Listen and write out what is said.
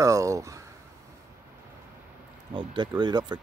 All decorated up for